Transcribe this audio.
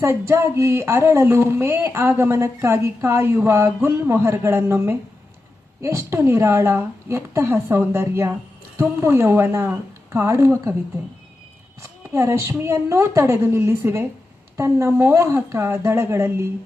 ಸಜ್ಜಾಗಿ ಅರಳಲು ಮೇ ಆಗಮನಕ್ಕಾಗಿ ಕಾಯುವ ಗುಲ್ಮೊಹರ್ಗಳನ್ನೊಮ್ಮೆ. ಎಷ್ಟು ನಿರಾಳ, ಎಂತಹ ಸೌಂದರ್ಯ, ತುಂಬು ಯೌವನ ಕಾಡುವ ಕವಿತೆ. ಸೂರ್ಯ ರಶ್ಮಿಯನ್ನೂ ತಡೆದು ನಿಲ್ಲಿಸಿವೆ ತನ್ನ ಮೋಹಕ ದಳಗಳಲ್ಲಿ.